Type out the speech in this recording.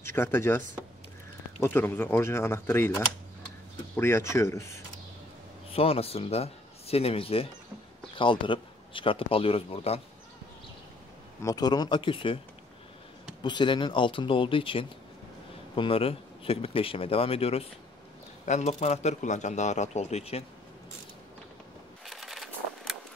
Çıkartacağız. Motorumuzun orijinal anahtarıyla burayı açıyoruz. Sonrasında selimizi kaldırıp çıkartıp alıyoruz buradan. Motorumun aküsü bu selenin altında olduğu için bunları sökmekle işleme devam ediyoruz. Ben lokma anahtarı kullanacağım daha rahat olduğu için.